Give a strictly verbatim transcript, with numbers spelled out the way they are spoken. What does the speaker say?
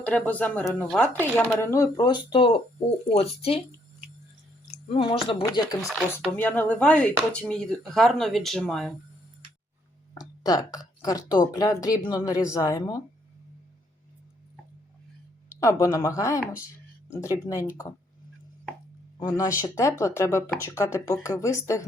Треба замаринувати. Я мариную просто у оцті. Ну, можна будь-яким способом. Я наливаю і потім її гарно віджимаю. Так, картопля дрібно нарізаємо. Або намагаємось дрібненько. Вона ще тепла, треба почекати, поки вистигне.